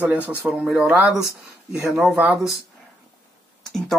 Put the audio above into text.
Alianças foram melhoradas e renovadas. Então,